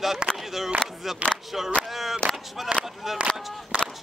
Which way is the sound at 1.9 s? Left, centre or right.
Centre.